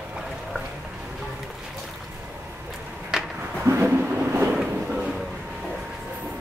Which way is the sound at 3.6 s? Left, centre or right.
Right.